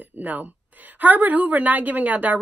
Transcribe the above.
No. Herbert Hoover not giving out